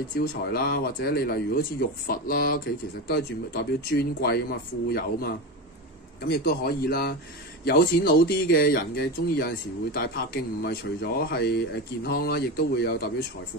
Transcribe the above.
招財啦，或者你例如好似玉佛啦，佢其實都係代表尊貴啊嘛，富有啊嘛，咁亦都可以啦。有錢佬啲嘅人嘅中意有陣時會戴柏鏡，唔係除咗係健康啦，亦都會有代表財富。